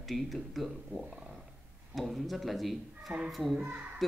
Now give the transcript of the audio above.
Trí tưởng tượng của bóng rất là gì? Phong phú.